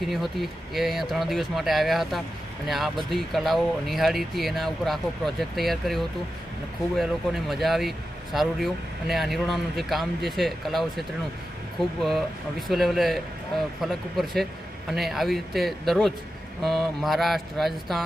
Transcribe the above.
હતી એ અહીંયા 3 દિવસ માટે આવ્યા હતા અને આ બધી કલાઓ નિહાળી હતી. એના ઉપર આખો પ્રોજેક્ટ તૈયાર કર્યો હતો અને ખૂબ એ લોકોને મજા આવી, સારું રહ્યું. અને આ નિરોણાનું જે કામ જે છે કલાઓ ક્ષેત્રનું ખૂબ વિશ્વ લેવલે ફલક ઉપર છે અને આવી રીતે દરરોજ મહારાષ્ટ્ર, રાજસ્થાન.